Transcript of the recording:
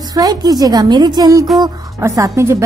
Subscribe कीजिएगा मेरे channel को और साथ में जो।